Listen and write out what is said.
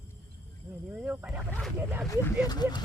เดี๋ยวเดี๋ยวไปแล้วไปแล้วเดี๋ยวแล้วเหยียบเหยียบเหยียบ